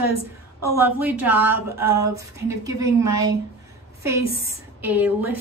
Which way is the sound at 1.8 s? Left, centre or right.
Right.